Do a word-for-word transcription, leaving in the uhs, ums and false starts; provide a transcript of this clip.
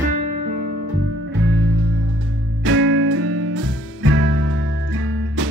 (no speech)